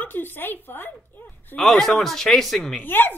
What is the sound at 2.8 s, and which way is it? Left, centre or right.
Speech, left.